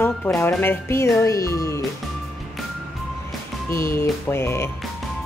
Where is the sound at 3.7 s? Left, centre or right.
Left.